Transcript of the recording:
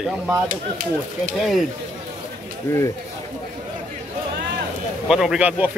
Chamada com força. Quem tem ele? Patrão, obrigado, boa feira.